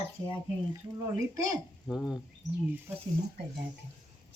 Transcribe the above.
છે આખી ચૂલો લીપે. પછી મૂકી જાય.